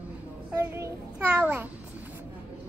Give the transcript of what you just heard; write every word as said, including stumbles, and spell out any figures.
Salad.